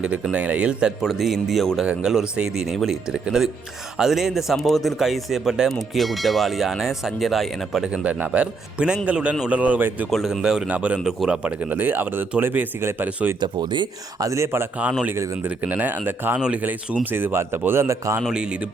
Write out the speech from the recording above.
இருக்கின்ற நிலையில் தற்பொழுது இந்திய ஊடகங்கள் ஒரு செய்தியினை வெளியிட்டிருக்கிறது. அதிலே இந்த சம்பவத்தில் கைது செய்யப்பட்ட முக்கிய குற்றவாளியான சஞ்சய் ராய் எனப்படுகின்ற நபர் பிணங்களுடன் உடலுறவு வைத்துக் கொள்கின்ற ஒரு நபர் என்று கூறப்படுகின்றது. அவரது தொலைபேசிகளை பரிசோதித்த போது அதிலே பல காணொளிகள் இருந்திருக்கின்றன. அந்த காணொளிகளை சூம் செய்து பார்த்தபோது அந்த காணொளியில்